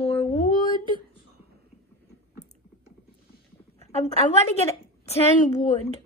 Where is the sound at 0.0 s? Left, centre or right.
Left.